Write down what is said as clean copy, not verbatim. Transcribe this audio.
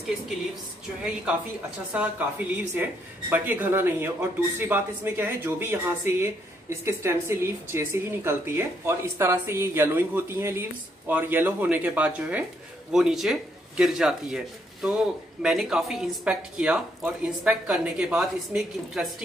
इसकी लीव्स जो है ये काफी अच्छा सा काफी लीव्स है, बट ये घना नहीं है। और दूसरी बात इसमें क्या है, जो भी यहाँ से ये इसके स्टेम से लीफ जैसे ही निकलती है और इस तरह से ये येलोइंग होती है लीव्स, और येलो होने के बाद जो है वो नीचे गिर जाती है। तो मैंने काफी इंस्पेक्ट किया और इंस्पेक्ट करने के बाद इसमें एक इंटरेस्टिंग